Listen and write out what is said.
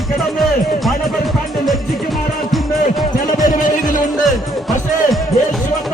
കിടന്ന് പലവർ കണ്ട് ലജ്ജിക്കുമാറാക്കുന്ന ചില പേര് ഇതിലുണ്ട്. പക്ഷേ യേശു.